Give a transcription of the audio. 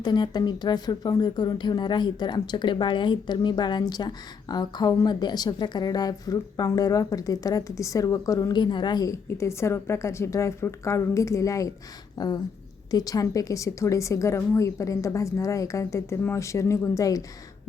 आणि आता मी dry fruit powder करून ठेवणार आहे. तर आमच्याकडे बाळे आहेत, तर मी बाळांच्या खाऊमध्ये अशा प्रकारे dry fruit powder वापरते. तर आता ती सर्व करून घेणार आहे. इथे सर्व प्रकारचे ड्रायफ्रूट काढून घेतलेले आहेत. ते छानपैकी असे थोडेसे गरम होईपर्यंत भाजणार आहे, कारण त्यातील मॉइश्चर निघून जाईल.